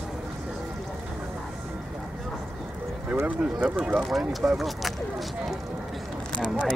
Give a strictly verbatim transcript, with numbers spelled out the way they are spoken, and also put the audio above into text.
Hey, what happened to his number, bro? Why isn't he five oh? Um,